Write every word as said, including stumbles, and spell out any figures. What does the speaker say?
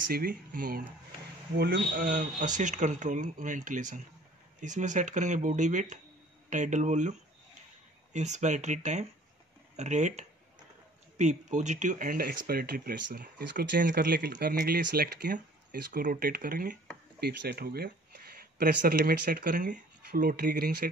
C V mode. Volume assist control ventilation, इसमें set करेंगे body weight, tidal volume, inspiratory time, rate, PEEP, positive end expiratory pressure. इसको change कर ले करने के लिए सिलेक्ट किया, इसको रोटेट करेंगे, पीप सेट हो गया। Pressure limit set करेंगे, flow triggering set.